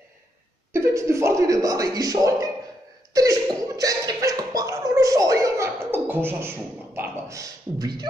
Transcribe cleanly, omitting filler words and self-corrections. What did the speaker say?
Invece di farti ridare i soldi, te li scuce, te li fai scopare, non lo so io, ma cosa sono? Guarda, un video.